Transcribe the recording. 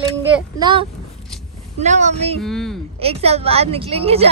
निकलेंगे ना ना मम्मी, एक साल बाद निकलेंगे।